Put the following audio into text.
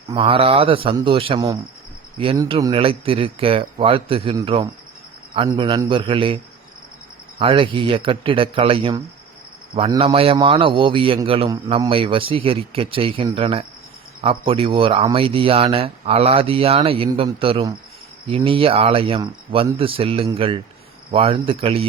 மாறாத சந்தோஷமும் என்றும் நிலைத்திருக்க வாழ்த்துகின்றோம். அன்பு நண்பர்களே, அழகிய கட்டிடக்கலையும் வண்ணமயமான ஓவியங்களும் நம்மை வசீகரிக்கச் செய்கின்றன. அப்படி ஓர் அமைதியான அலாதியான இன்பம் தரும் இனிய ஆலயம். வந்து செல்லுங்கள், வாழ்ந்து கழிய.